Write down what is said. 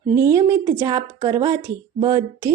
નિયમિત જાપ કરવાથી બધી